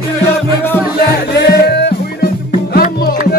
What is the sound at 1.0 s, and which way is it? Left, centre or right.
Music, left.